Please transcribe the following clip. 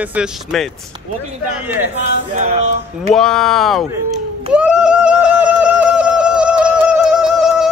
Mrs. Schmidt. Walking down the hall. Wow.